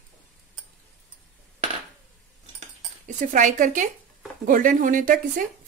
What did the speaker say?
इसे फ्राई करके गोल्डन होने तक इसे